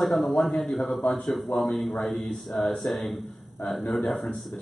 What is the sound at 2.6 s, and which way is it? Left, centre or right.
Speech, centre.